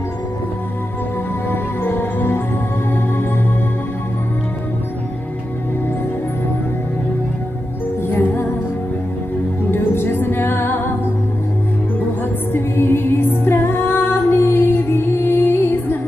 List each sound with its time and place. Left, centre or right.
1.5 s music: left
8.1 s music: left
9.7 s music: left
12.5 s music: left